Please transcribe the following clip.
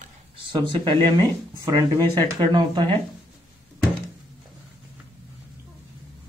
सबसे पहले हमें फ्रंट में सेट करना होता है।